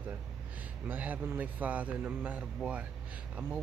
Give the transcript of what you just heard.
My heavenly Father, no matter what. I'm